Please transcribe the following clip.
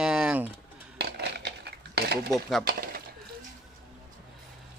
ง เดือดบุบๆครับ